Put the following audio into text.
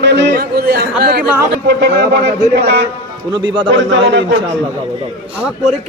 আপনি কি কোনো বিপদ আপদ না হলে ইনশাআল্লাহ যাবো। আমার পরীক্ষা।